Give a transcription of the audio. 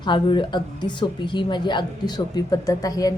हा व्हिडिओ अगदी सोपी, ही माझी अगदी सोपी पद्धत आहे. आणि